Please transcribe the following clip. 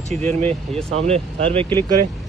अच्छी देर में ये सामने साहिर भाई क्लिक करें।